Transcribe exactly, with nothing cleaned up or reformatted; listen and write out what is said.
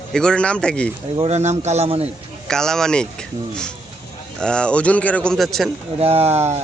এই গরুর নামটা কি? এই গরুটার নাম কালামানিক। কালামানিক। হুম। আহ, ওজন কিরকম চাচ্ছেন? এটা।